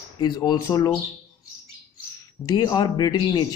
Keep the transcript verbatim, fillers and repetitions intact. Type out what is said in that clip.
is also low. They are brittle in nature.